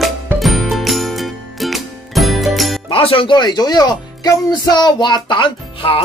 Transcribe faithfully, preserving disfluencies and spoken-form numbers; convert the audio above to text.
馬上過嚟做呢個金沙滑蛋鹹。